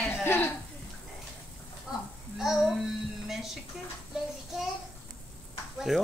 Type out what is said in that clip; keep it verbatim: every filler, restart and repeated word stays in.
Oh. Michigan? Michigan. They